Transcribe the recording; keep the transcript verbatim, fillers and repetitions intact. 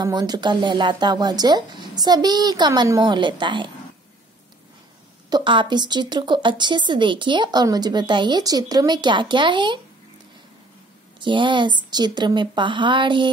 समुद्र का लहराता हुआ जल सभी का मन मोह लेता है। तो आप इस चित्र को अच्छे से देखिए और मुझे बताइए चित्र में क्या क्या है। यस, चित्र में पहाड़ है।